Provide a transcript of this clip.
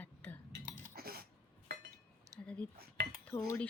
आता ती थोडी.